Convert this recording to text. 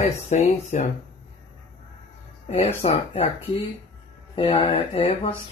Essência. Essa aqui é a Evas.